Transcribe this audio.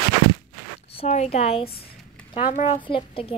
Sorry guys, camera flipped again.